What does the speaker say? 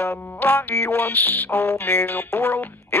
Somebody once told me the world.